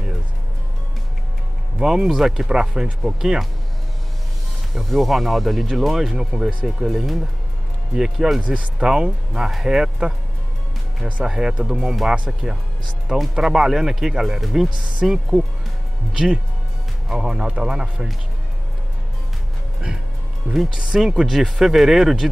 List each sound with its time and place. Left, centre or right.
1.8 s speech: centre
4.7 s speech: centre
8.4 s speech: right
9.4 s speech: centre
11.2 s speech: centre
14.8 s speech: centre
20.5 s speech: centre